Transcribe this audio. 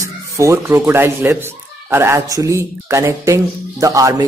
Four crocodile clips are actually connecting the armature.